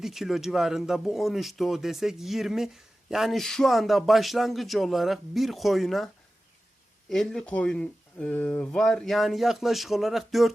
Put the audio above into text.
Kilo civarında, bu 13 doğu desek 20. Yani şu anda başlangıç olarak bir koyuna 50 koyun var. Yani yaklaşık olarak 4.